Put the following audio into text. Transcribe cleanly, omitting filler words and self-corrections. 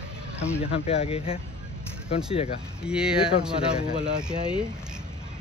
हम यहाँ पे आ गए हैं। कौन सी जगह? ये है हमारा वो वाला क्या है ये?